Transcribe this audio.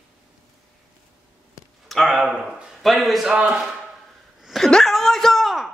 Alright, I don't know. But anyways, Eliza!